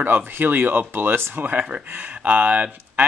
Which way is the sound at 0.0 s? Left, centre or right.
Right.